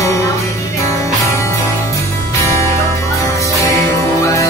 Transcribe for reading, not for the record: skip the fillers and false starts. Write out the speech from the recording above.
Now anyway, I don't work. Stay who I